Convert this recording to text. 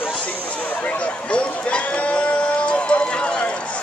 Team is going to bring up fourth down for the Pirates.